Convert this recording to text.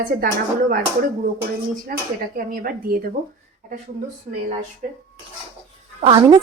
এলাচের দানাগুলো বার করে গুঁড়ো করে নিয়েছিলাম, সেটাকে আমি এবার দিয়ে দেবো, একটা সুন্দর স্মেল আসবে। আমি না।